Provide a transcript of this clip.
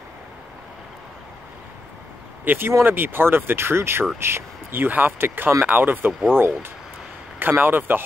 If you want to be part of the true church, you have to come out of the world, come out of the